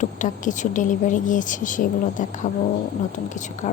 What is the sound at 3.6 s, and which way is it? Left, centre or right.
Speech, left.